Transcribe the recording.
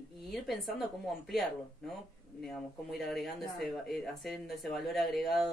Y ir pensando cómo ampliarlo, ¿no? Digamos, cómo ir agregando haciendo ese valor agregado.